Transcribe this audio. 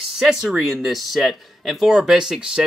Accessory in this set. And for our best accessory,